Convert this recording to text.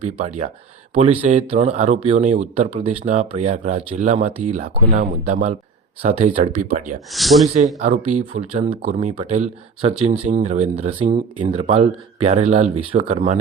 પાડ્યા. પોલીસે ત્રણ આરોપીઓને ઉત્તર પ્રદેશના પ્રયાગરાજ જિલ્લામાંથી લાખોના મુદ્દામાલ સાથે ઝડપી પાડ્યા. પોલીસે આરોપી ફૂલચંદ કુર્મી પટેલ, સચિનસિંહ, રવિન્દ્રસિંહ, ઇન્દ્રપાલ, પ્યારેલાલ વિશ્વકર્માને.